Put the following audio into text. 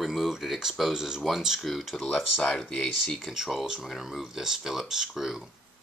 Removed, it exposes one screw to the left side of the AC controls, and we're going to remove this Phillips screw.